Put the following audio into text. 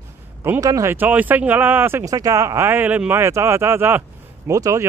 咁梗係再升㗎啦，識唔識㗎？唉，你唔買啊，走啊走啊走啊，唔好阻住。